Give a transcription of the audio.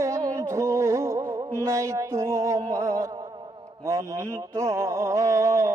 বন্ধু নাই তোমার অন্তর।